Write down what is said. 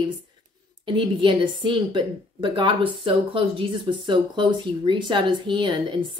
And he began to sink, but God was so close. Jesus was so close. He reached out his hand and